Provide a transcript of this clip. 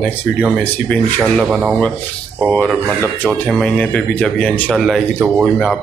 Next video में इसी पे इंशाल्लाह बनाऊंगा। और मतलब चौथे महीने पे भी जब ये इंशाल्लाह आएगी तो वो भी मैं आप।